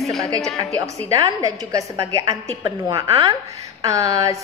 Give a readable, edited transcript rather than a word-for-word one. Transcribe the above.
Sebagai zat antioksidan dan juga sebagai anti penuaan.